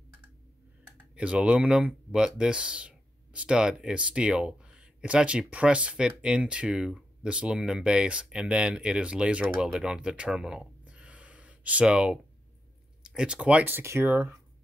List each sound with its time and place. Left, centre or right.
1.1 s speech: centre
13.7 s speech: right